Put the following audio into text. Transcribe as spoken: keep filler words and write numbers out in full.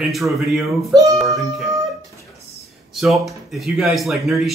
Intro video for Dwarven Kegger. Yes. So, if you guys like nerdy